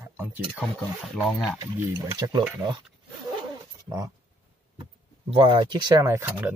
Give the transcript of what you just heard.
Anh chị không cần phải lo ngại gì về chất lượng nữa. Đó. Và chiếc xe này khẳng định.